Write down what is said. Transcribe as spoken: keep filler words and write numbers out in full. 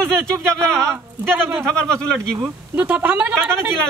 से चुपचाप रह, दे दे दू थप्पड़ बस उलट जीबू। दू थप्पड़ हमरा के कतना चिल्ला।